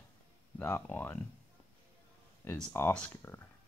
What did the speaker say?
That one is Oscar.